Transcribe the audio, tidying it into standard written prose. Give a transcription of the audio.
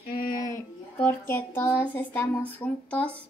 Porque todos estamos juntos.